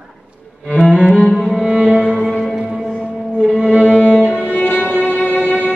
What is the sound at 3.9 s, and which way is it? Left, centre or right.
Violin, left.